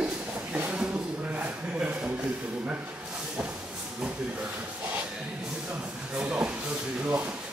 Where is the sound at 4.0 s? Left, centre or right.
Right.